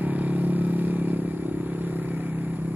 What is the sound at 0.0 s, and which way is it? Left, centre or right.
Vehicle, centre.